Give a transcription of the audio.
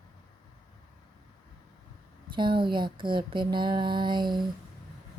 เจ้าอยากเกิดเป็นอะไร